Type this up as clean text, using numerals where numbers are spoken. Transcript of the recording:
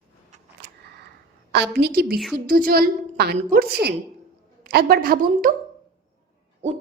আপনি কি বিশুদ্ধ জল পান করছেন? একবার ভাবুন তো।